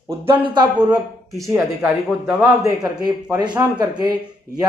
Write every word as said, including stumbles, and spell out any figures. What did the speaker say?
उद्दंडतापूर्वक किसी अधिकारी को दबाव दे करके, परेशान करके या।